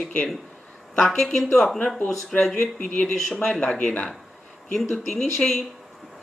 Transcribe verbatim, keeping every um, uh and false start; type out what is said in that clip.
শেখেন, তাকে কিন্তু আপনার পোস্ট গ্র্যাজুয়েট পিরিয়ডের সময় লাগে না, কিন্তু তিনি সেই।